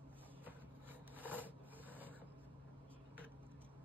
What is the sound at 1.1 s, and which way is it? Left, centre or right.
Filing, centre.